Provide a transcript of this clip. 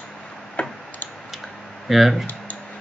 Here.